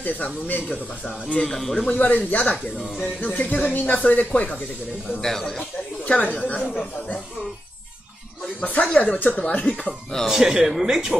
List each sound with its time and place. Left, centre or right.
0.0 s speech: left
1.3 s a man's voice: centre
1.6 s a man's voice: centre
1.9 s speech: left
5.2 s a man's voice: centre
6.0 s speech: left
8.6 s speech: left
10.2 s speech: centre